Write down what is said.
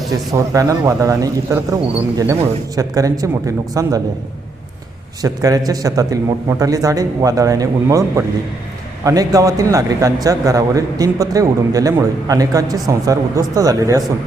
चे सौर पॅनल वादळाने इतरत्र उडून गेल्यामुळे शेतकऱ्यांचे मोठे नुकसान झाले आहे. शेतकऱ्याच्या शेतातील मोठमोठाली झाडे वादळाने उन्मळून पडली. अनेक गावातील नागरिकांच्या घरावरील टीनपत्रे उडून गेल्यामुळे अनेकांचे संसार उद्ध्वस्त झालेले असून.